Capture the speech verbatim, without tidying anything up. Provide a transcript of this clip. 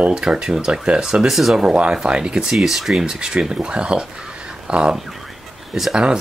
Old cartoons like this. So this is over Wi-Fi, and you can see it streams extremely well. Um, is I don't know if